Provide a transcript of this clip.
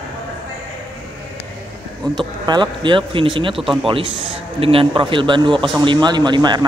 Untuk pelek dia finishingnya two tone polish dengan profil ban 205 55 R16.